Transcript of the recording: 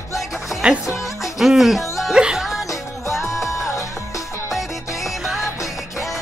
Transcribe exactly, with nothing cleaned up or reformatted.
I mm.